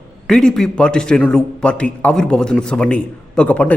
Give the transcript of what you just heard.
TDP party శ్రేణులు party ఆవిర్భావ దినోత్సవాన్ని ఒక పండుగ.